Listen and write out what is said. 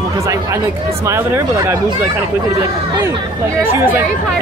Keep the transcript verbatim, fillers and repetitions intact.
Because I, I like smiled at her, but like I moved like kind of quickly to be like, hey, like and she was like,